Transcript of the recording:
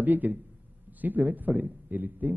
Sabia que ele simplesmente falei, ele tem.